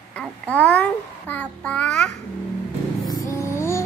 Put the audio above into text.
Akang, Papa, si.